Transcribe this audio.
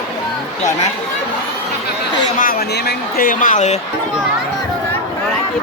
สวยไหม เท่มากวันนี้แม่งเท่มากเลย